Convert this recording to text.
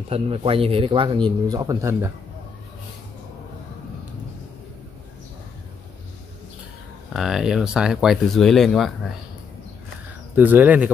Thân phải quay như thế thì các bác nhìn rõ phần thân được. Đấy, em sai quay từ dưới lên các bạn. Này. Từ dưới lên thì các